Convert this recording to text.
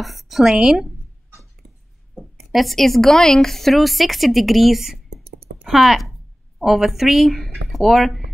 Plane that is going through 60 degrees pi over 3 or